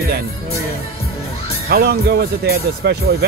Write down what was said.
Then. Oh, yeah. How long ago was it they had the special event?